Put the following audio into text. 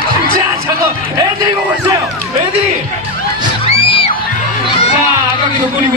자, 잠깐, 애들이 보고 있어요. 애들이. 자, 아까기도 꾸리고.